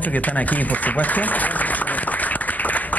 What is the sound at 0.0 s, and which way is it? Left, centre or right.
A man's voice, left.